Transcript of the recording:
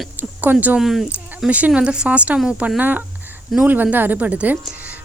கொஞ்சம் மிஷின் வந்து ஃபாஸ்ட்டாக மூவ் பண்ணால் நூல் வந்து அறுபடுது.